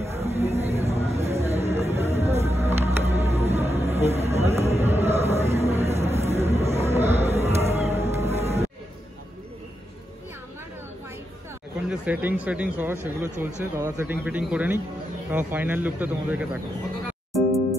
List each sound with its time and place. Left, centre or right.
0.0 s a sound: centre
1.2 s music: centre
11.9 s speech: centre
17.3 s music: centre